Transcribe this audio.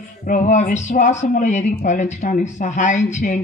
ప్రభువా విశ్వాసములో ఎదిగి ఫలించడానికి సహాయం చేయండి.